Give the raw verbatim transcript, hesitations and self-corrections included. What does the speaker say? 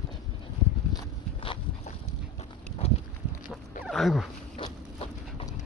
아이고.